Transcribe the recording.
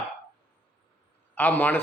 આ માણસ.